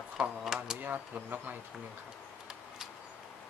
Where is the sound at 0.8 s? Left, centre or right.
Right.